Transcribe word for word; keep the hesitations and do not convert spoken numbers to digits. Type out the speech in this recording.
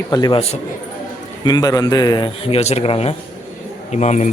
பள்ளிவாசல் மிம்பர் வந்து இங்கே வச்சுருக்குறாங்க, இமாம் மிம்பர்.